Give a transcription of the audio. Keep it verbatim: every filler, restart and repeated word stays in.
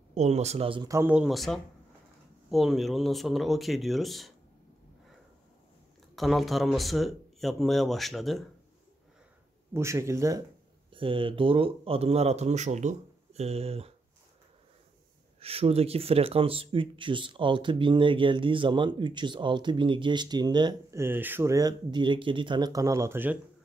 Olması lazım. Tam olmasa olmuyor. Ondan sonra OK diyoruz. Kanal taraması yapmaya başladı. Bu şekilde e, doğru adımlar atılmış oldu. E, şuradaki frekans üç yüz altı bine geldiği zaman, üç yüz altı bini geçtiğinde e, şuraya direkt yedi tane kanal atacak.